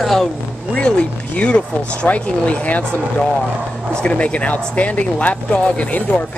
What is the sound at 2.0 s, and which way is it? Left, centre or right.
Speech, left.